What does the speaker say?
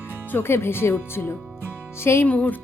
চোখে ভেসে উঠছিল। সেই মুহূর্ত।